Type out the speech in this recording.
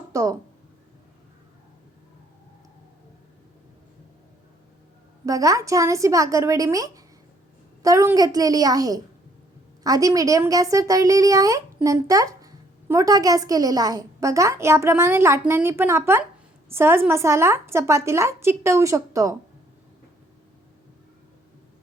शकतो. बघा, छान अशी भाकरवडी मी तळून घेतलेली आहे. आधी मीडियम गॅसवर तळलेली आहे, नंतर मोठा गॅस केलेला आहे. बघा, याप्रमाणे लाटण्यानी पण आपण सहज मसाला चपातीला चिकटवू शकतो.